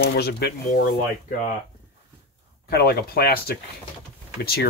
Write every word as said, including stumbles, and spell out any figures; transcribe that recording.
One was a bit more like, uh, kind of like a plastic material.